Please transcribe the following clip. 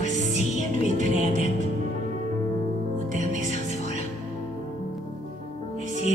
Vad ser du i trädet? Och Dennis han svarade. Jag ser